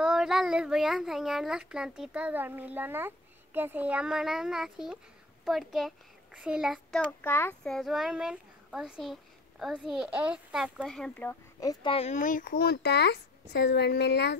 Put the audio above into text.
Ahora les voy a enseñar las plantitas dormilonas, que se llaman así porque si las tocas se duermen, o si esta, por ejemplo, están muy juntas, se duermen las.